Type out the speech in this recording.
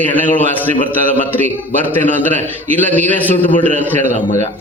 ಹೆಣಗಳು ವಾಸನೆ ಬರ್ತದ ಮತ್ರಿ ಬರ್ತೇನೋ ಅಂದ್ರೆ, ಇಲ್ಲ ನೀವೇ ಸುಟ್ಟು ಬಿಡ್ರಿ ಅಂತ ಹೇಳ್ದ ಮಗ.